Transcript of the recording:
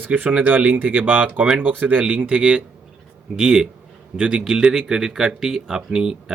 ডিসক্রিপশনে দেওয়া লিঙ্ক থেকে বা কমেন্ট বক্সে দেওয়া লিঙ্ক থেকে গিয়ে যদি গিল্ডের এই ক্রেডিট কার্ডটি আপনি